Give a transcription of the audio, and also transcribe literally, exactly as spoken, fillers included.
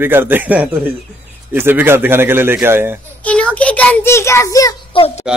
भी घर देख रहे हैं तो इसे भी घर दिखाने के लिए लेके आए हैं। इनों की गंदी कैसे होती?